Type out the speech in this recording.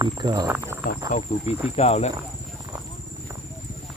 ที่9 ครับเข้าสู่ปีที่ 9 แล้ว